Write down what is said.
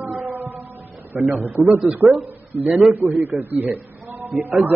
है, वरना हुकूमत उसको लेने की कोशिश करती है। ये।